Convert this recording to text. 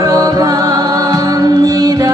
갑니다.